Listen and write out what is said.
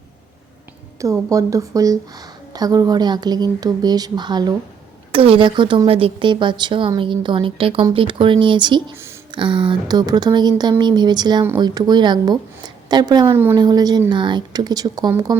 তো পদ্ম ফুল ঠাকুর ঘরে আঁকলে কিন্তু বেশ ভালো। তো এই দেখো তোমরা দেখতেই পাচ্ছ আমি কিন্তু অনেকটাই কমপ্লিট করে নিয়েছি। তো প্রথমে কিন্তু আমি ভেবেছিলাম ওইটুকুই রাখবো, তারপরে আমার মনে হলো যে না, একটু কিছু কম কম।